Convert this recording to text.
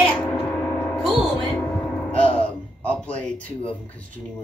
Yeah. Cool, man. I'll play two of them because Jenny.